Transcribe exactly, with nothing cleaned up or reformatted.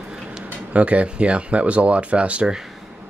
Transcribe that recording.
Okay, yeah, that was a lot faster.